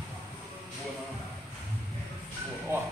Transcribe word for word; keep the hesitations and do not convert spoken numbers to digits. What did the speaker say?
Boa, mano. Boa, ó.